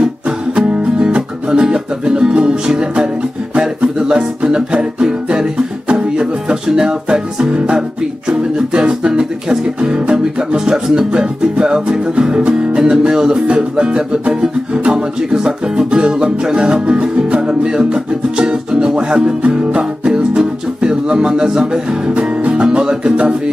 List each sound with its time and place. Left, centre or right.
0.6 s music: right